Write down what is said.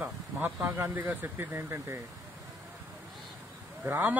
మహాత్మా గాంధీ గారు చెప్పింది ఏంటంటే, గ్రామ